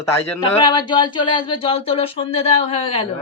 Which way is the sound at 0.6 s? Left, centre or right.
Centre.